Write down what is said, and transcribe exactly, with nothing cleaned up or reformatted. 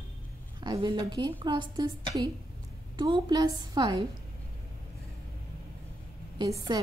I will again cross this three. two plus five is seven.